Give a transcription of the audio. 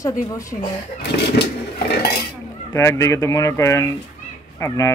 শাদী বসি নাই। তো একদিকে তো মনে করেন আপনার।